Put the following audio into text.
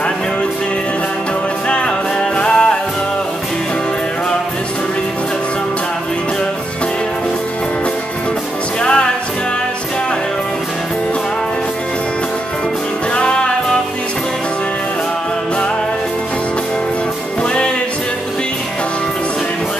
I knew it then, I know it now that I love you. There are mysteries that sometimes we just feel. Sky, sky, sky, open wide. We dive off these cliffs in our lives. Waves hit the beach the same way.